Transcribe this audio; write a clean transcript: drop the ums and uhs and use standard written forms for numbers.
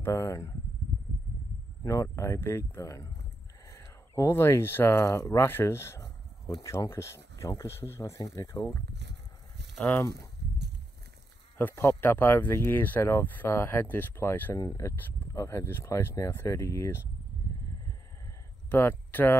Burn. Not a big burn. All these rushes, or joncuses I think they're called, have popped up over the years that I've had this place, and I've had this place now 30 years. But